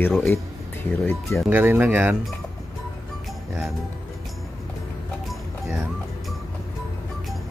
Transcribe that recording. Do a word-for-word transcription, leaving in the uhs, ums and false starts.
Hero eight. Hero eight yan. Tanggalin lang yan. Yan. Yan.